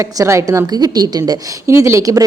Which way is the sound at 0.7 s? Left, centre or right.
Right.